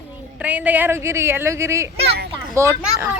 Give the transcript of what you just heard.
ಟ್ರೈನ್ದಾಗ ಯಾರು ಹೋಗಿರಿ? ಎಲ್ಲಿ ಹೋಗಿರಿ? ಬೋಟ್.